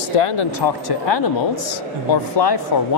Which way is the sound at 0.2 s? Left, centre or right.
Left.